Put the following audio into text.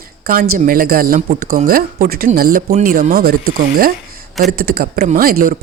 காஞ்ச மிளகாயெல்லாம் போட்டுக்கோங்க. போட்டுட்டு நல்ல பொன்னிறமாக வறுத்துக்கோங்க. வறுத்ததுக்கு அப்புறமா இதில் ஒரு